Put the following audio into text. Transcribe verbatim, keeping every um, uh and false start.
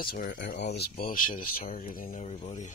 That's where all this bullshit is targeting everybody.